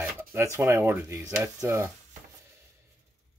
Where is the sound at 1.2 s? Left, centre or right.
Right.